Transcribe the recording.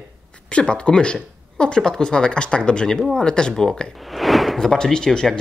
W przypadku myszy. Bo w przypadku słuchawek aż tak dobrze nie było, ale też było ok. Zobaczyliście już, jak